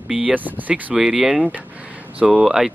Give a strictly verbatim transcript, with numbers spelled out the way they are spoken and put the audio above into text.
B S six variant. So I